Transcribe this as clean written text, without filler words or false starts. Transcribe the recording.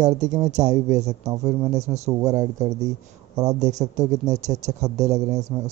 कि मैं चाय भी बेच सकता हूँ। फिर मैंने इसमें शुगर ऐड कर दी और आप देख सकते हो कितने अच्छे अच्छे खद्दे लग रहे हैं इसमें।